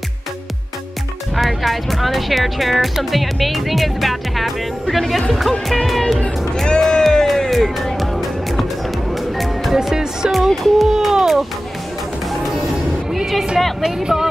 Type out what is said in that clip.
All right guys, we're on the share chair. Something amazing is about to happen. We're gonna get some Coke cans. Yay! This is so cool. We just met Lady Ball.